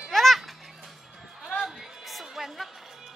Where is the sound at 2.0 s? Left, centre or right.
Centre.